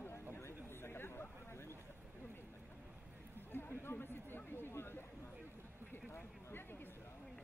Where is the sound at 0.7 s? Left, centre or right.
Left.